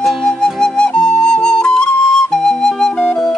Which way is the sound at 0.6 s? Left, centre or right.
Centre.